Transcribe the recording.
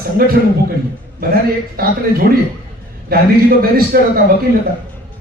સંગઠન ઊભું કરીએ, બધાને એક તાતણે જોડીએ. ગાંધીજી તો બેરિસ્ટર હતા, વકીલ હતા.